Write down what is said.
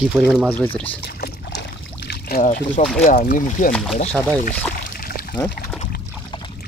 কি পরিমাণ মাছ বেঁচে রয়েছে? শুধু সব সাদা হয়ে গেছে। হ্যাঁ।